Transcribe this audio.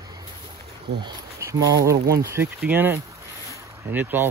The small little 160 in it, and it's all